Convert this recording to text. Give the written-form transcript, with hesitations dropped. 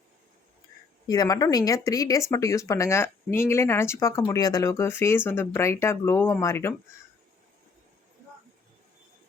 இதை மட்டும் நீங்கள் 3 டேஸ் மட்டும் யூஸ் பண்ணுங்கள். நீங்களே நினச்சி பார்க்க முடியாத அளவுக்கு ஃபேஸ் வந்து பிரைட்டாக க்ளோவாக மாறிடும்.